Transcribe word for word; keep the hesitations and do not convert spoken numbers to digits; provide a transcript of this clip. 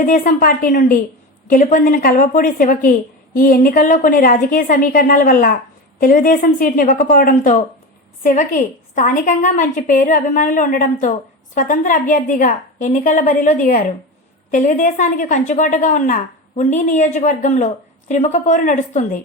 Telugu Desam party నుండి గెలుపొందిన కలవపూడి శివకి ఈ ఎన్నికల్లో కొన్ని రాజకీయ సమీకరణాల వల్ల తెలుగుదేశం సీటును ఇవ్వకపోవడంతో శివకి స్థానికంగా మంచి పేరు, అభిమానులు ఉండడంతో స్వతంత్ర అభ్యర్థిగా ఎన్నికల బరిలో దిగారు. తెలుగుదేశానికి కంచుకోటగా ఉన్న ఉండి నియోజకవర్గంలో త్రిముఖ పోరు నడుస్తుంది.